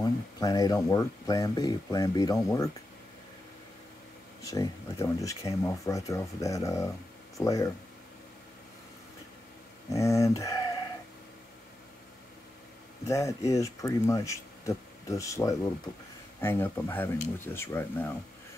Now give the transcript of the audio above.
Plan A don't work, plan B. Plan B don't work. See, like that one just came off right there off of that flare. And that is pretty much the slight little hang up I'm having with this right now.